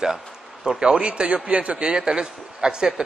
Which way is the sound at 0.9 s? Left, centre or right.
Right.